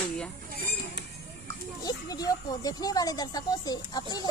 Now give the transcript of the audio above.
इस वीडियो को देखने वाले दर्शकों से अपील।